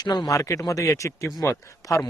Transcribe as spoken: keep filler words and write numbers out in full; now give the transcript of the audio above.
मार्केटमध्ये याची किंमत फार.